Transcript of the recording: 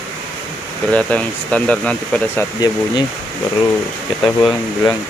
Kelihatan standar nanti pada saat dia bunyi baru ketahuan bilang.